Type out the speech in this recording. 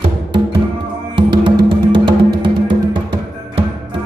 (no speech)